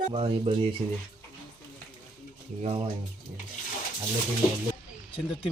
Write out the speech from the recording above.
బాగా ఇబ్బంది చేసింది. చందుర్తి.